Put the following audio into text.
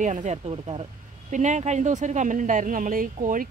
ചേർത്ത് കൊടുക്കാറ്. പിന്നെ കഴിഞ്ഞ ദിവസം ഒരു കമൻറ്റ് ഉണ്ടായിരുന്നു, നമ്മൾ ഈ കോഴി